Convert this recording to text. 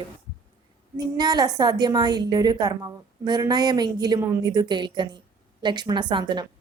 നിന്നാലസാധ്യമായില്ലൊരു കർമ്മവും നിർണയമെങ്കിലുമൊന്നിതു കേൾക്ക നീ. ലക്ഷ്മണസാന്ത്വനം.